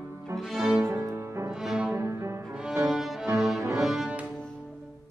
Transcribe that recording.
(no speech)